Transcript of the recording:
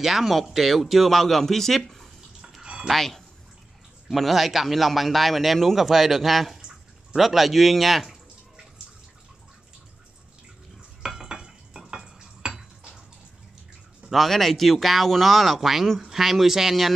Giá 1 triệu chưa bao gồm phí ship. Đây, mình có thể cầm trên lòng bàn tay mình đem uống cà phê được ha. Rất là duyên nha. Rồi cái này chiều cao của nó là khoảng 20 cm nha.